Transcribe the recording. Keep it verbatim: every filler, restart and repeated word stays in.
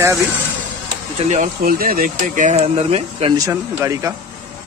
है अभी। तो चलिए और खोलते हैं, देखते हैं क्या है अंदर में कंडीशन गाड़ी का।